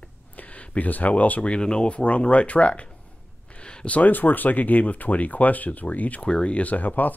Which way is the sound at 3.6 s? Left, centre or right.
Left.